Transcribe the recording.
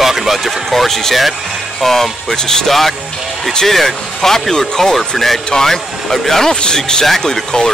Talking about different cars he's had, but it's a stock. It's in a popular color for that time. I don't know if it's exactly the color.